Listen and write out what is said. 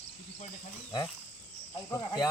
हा? तर त्या.